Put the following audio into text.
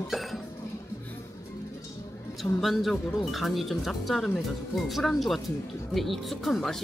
전반적으로 간이 좀 짭짜름해가지고 술안주 같은 느낌. 근데 익숙한 맛이.